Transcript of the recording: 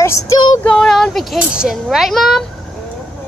We're still going on vacation, right, Mom?